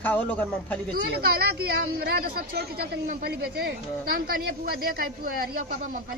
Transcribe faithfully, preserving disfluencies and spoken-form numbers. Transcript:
खाओ लोगन मूंगफली बेची। तू ने कहला कि हम रह सब छोड़ के चल तनी मूंगफली बेचे, तो हम कहनी फुआ देख आई फुआ रिया पापा मूंगफली।